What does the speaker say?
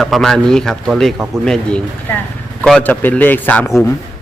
ประมาณนี้ครับตัวเลขของคุณแม่หญิง จ้ะ ก็จะเป็นเลข3ขุม